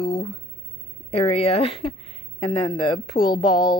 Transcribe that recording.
area, and then the pool ball.